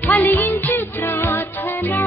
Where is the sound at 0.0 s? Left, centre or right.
Left.